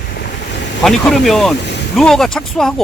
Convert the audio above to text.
아니, 그러면 루어가 착수하고.